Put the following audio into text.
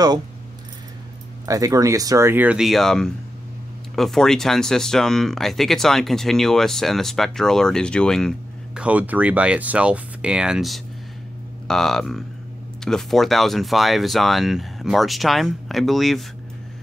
So I think we're gonna get started here. The 4010 system, I think it's on continuous, and the SpectrAlert is doing code 3 by itself, and the 4005 is on March time, I believe.